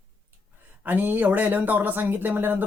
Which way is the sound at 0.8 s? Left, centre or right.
Right.